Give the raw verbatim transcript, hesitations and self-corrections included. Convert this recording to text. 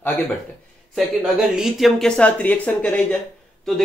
आगे बढ़ते हैं। सेकंड, अगर लिथियम के साथ रिएक्शन कराई जाए तो।